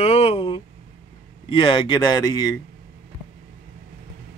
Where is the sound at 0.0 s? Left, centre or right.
Left.